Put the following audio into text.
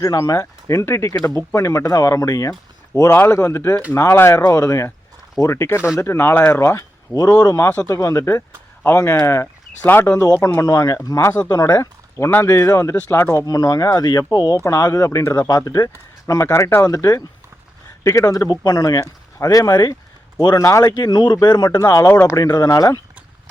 நம்ம என்ட்ரி டிக்கெட்டை புக் பண்ணி மட்டும்தான் வர முடியுங்க. ஒரு ஆளுக்கு வந்துட்டு 4000 ரூபா வருதுங்க. ஒரு டிக்கெட் வந்துட்டு 4000 ரூபா. ஒரு ஒரு மாதத்துக்கும் வந்துட்டு அவங்க ஸ்லாட் வந்து ஓப்பன் பண்ணுவாங்க. மாதத்தினோட 1ஆம் தேதி தான் வந்துட்டு ஸ்லாட் ஓப்பன் பண்ணுவாங்க. அது எப்போ ஓப்பன் ஆகுது அப்படின்றத பார்த்துட்டு நம்ம கரெக்டாக வந்துட்டு டிக்கெட் வந்துட்டு புக் பண்ணணுங்க. அதே மாதிரி ஒரு நாளைக்கு 100 பேர் மட்டும்தான் அலௌட் அப்படின்றதுனால.